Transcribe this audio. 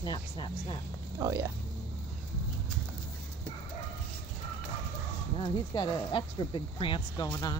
Snap, snap, snap. Oh, yeah. Now he's got an extra big prance going on.